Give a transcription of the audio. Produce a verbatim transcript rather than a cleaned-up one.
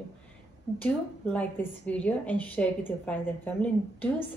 Do like this video and share it with your friends and family. And do.